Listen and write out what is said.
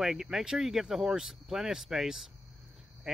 Make sure you give the horse plenty of space.